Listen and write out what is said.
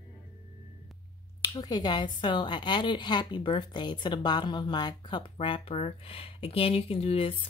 Okay guys, so I added happy birthday to the bottom of my cup wrapper. Again, you can do this.